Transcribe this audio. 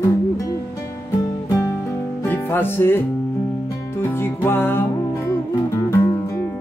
E fazer tudo igual.